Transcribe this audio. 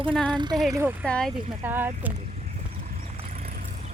ಹೋಗೋಣ ಅಂತ ಹೇಳಿ ಹೋಗ್ತಾ ಇದ್ದೀವಿ ಮಾತಾಡ್ಕೊಂಡು.